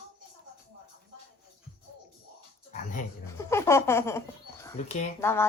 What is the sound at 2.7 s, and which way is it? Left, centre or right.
Speech, left.